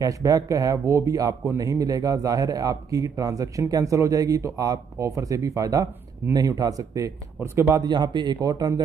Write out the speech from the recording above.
Cashback का है वो भी आपको नहीं मिलेगा। ज़ाहिर है आपकी ट्रांजैक्शन कैंसिल हो जाएगी तो आप ऑफ़र से भी फ़ायदा नहीं उठा सकते। और उसके बाद यहाँ पे एक और टर्म्स।